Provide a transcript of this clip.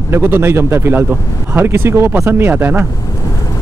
अपने को तो नहीं जमता है फिलहाल तो, हर किसी को वो पसंद नहीं आता है ना।